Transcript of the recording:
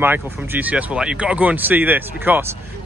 Michael from GCS were like, you've got to go and see this because